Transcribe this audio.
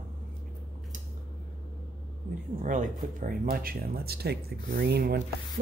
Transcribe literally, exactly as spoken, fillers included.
We didn't really put very much in. Let's take the green one.